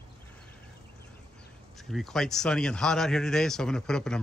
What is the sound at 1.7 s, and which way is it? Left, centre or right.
A man's voice, centre.